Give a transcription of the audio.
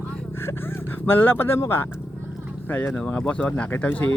Malalapad na mukha. Ayan oh, mga boss, oh, nakita yung si